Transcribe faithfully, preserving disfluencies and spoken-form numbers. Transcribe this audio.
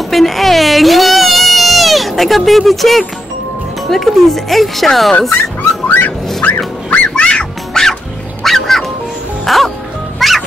An egg. Like a baby chick. Look at these eggshells. Oh.